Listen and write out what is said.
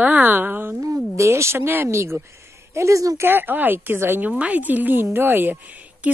Ah, não deixa, né, amigo? Eles não querem. Olha que zoinho mais de lindo, olha. Que